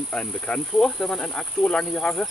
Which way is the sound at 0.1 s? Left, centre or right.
Left.